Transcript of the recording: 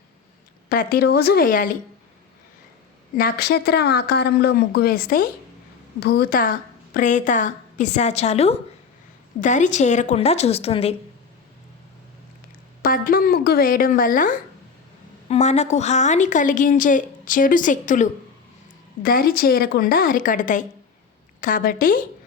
ప్రతిరోజు వేయాలి. నక్షత్రం ఆకారంలో ముగ్గు వేస్తే భూత ప్రేత పిశాచాలు దరి చేరకుండా చూస్తుంది. పద్మం ముగ్గు వేయడం వల్ల మనకు హాని కలిగించే చెడు శక్తులు దరి చేరకుండా అరికడతాయి. కాబట్టి.